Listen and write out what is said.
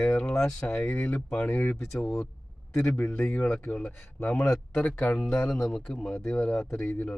കേരള ശൈലിയിൽ പണി കഴിപ്പിച്ച ഒത്തിരി ബിൽഡിങ്ങുകളൊക്കെ ഉള്ള, നമ്മൾ എത്ര കണ്ടാലും നമുക്ക് മതി വരാത്ത രീതിയിലുള്ള.